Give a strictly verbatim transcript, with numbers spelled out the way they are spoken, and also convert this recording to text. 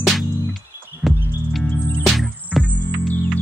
(no speech)